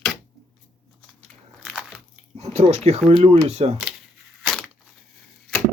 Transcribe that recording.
Трошки хвилююся.